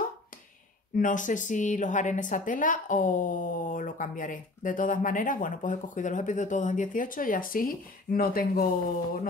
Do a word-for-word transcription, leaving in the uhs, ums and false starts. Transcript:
No sé si los haré en esa tela o lo cambiaré. De todas maneras, bueno, pues he cogido, los he pedido todos en dieciocho y así no tengo, no